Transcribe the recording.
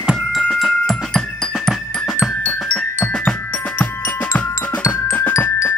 (no speech)